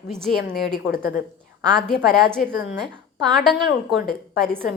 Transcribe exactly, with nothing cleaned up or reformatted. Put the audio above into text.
വിജയം നേടിക്കൊടുത്തത്. ആദ്യ പരാജയത്തിൽ നിന്ന് പാഠങ്ങൾ ഉൾക്കൊണ്ട് പരിശ്രമിക്കും.